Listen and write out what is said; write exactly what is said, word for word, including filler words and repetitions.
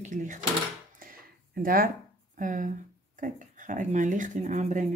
Licht in. En daar, uh, kijk, ga ik mijn licht in aanbrengen.